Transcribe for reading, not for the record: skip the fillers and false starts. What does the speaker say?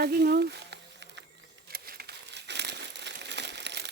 Saging oh.